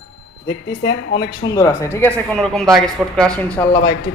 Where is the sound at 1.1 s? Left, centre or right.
Centre.